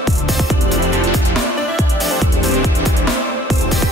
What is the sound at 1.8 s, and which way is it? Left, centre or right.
Music, centre.